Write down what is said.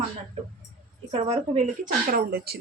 అన్నట్టు ఇక్కడ వరకు వెళ్ళి చంక రౌండ్ వచ్చింది.